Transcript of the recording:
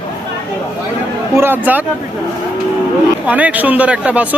পুরা জাত, অনেক সুন্দর একটা বাছুর।